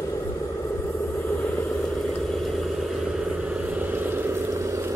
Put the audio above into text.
(no speech)